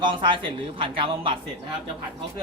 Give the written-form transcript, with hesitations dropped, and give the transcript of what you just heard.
กรองทรายเสร็จหรือผ่านการบำบัดเสร็จนะครับ จะผ่านเข้าเครื่อง